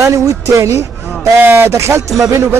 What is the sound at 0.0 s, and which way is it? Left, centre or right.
Speech, right.